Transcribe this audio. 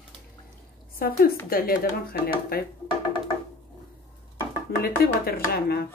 صافي نسد عليها دابا نخليها طيب. ملي طيب غادي نرجع معاكم.